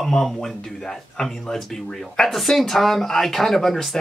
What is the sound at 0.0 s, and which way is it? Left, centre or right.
Speech, centre.